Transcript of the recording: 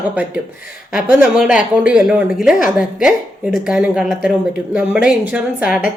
പറ്റും. അപ്പം നമ്മുടെ അക്കൗണ്ടിൽ വല്ലതും ഉണ്ടെങ്കിൽ അതൊക്കെ എടുക്കാനും കള്ളത്തരവും പറ്റും. നമ്മുടെ ഇൻഷുറൻസ്.